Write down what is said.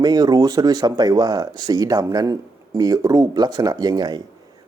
ไม่รู้ซะด้วยซ้ำไปว่าสีดำนั้นมีรูปลักษณะยังไง